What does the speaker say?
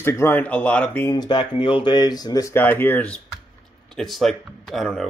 To grind a lot of beans back in the old days, and this guy here is, it's like, I don't know,